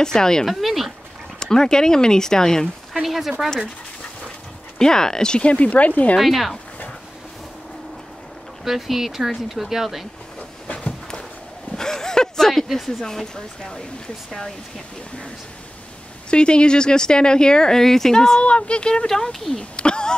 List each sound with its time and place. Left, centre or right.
0.0 s speech: centre
0.5 s speech: centre
1.4 s speech: centre
2.9 s speech: centre
4.7 s speech: centre; by 6.1 s left
6.1 s speech: centre
8.6 s speech: centre
11.7 s speech: centre
16.3 s speech: centre
18.4 s speech: left